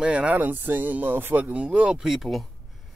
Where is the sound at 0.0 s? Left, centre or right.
Centre.